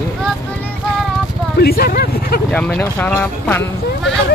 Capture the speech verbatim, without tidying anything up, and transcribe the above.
Beli sarapan. Beli sarapan. Ya meneh sarapan.